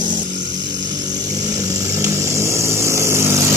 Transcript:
(no speech)